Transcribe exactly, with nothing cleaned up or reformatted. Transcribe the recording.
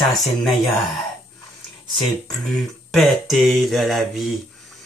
Ça, c'est le meilleur. C'est le plus pété de la vie.